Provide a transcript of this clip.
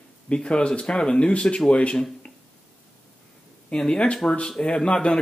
Because it's kind of a new situation, and the experts have not done a